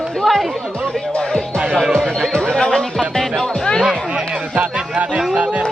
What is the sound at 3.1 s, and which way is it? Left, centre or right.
Music, centre.